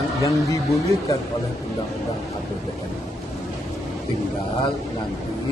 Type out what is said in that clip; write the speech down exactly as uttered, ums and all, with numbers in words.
Yang dibolehkan oleh Undang-Undang A P B N. Tinggal nanti.